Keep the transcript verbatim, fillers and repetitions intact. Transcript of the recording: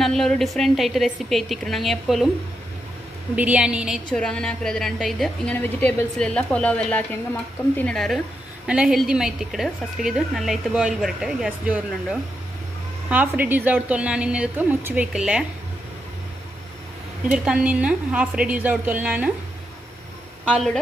ನಲ್ಲೊರು different ಐಟ್ recipe ಐತಿಕ್ರು. ನಂಗೆ ಎಪ್ಪಲು ಬಿರಿಯಾನಿ ನೆಯ್ಚೋರು ಅಂಗನೆ ಹಾಕಿರೋದ್ರಂಟ ಇದು ಇಂಗನೆ vegetables ಎಲ್ಲ ಪಲಾವ್ ಎಲ್ಲ ಹಾಕಿ ಹಂಗೆ ಮಕ್ಕಂ ತಿನ್ನಡಾರು. നല്ല ಹೆಲ್ದಿ ಮೈತಿಕ್ಕಡು. ಫಸ್ಟಿಗೆ ಇದು നല്ല ಐತು boil ಬರಟೆ gas ಜೋರ್ಲುಂಡು. Half reduce out ತೊಲ್ ನಾನು ಇನ್ನು ಇದಕ್ಕೆ ಮುಚ್ಚಬೇಕಿಲ್ಲ. ಇದ್ರ ತನ್ನಿನ್ನ half reduce out ತೊಲ್ ನಾನು ಆಲೂಡ.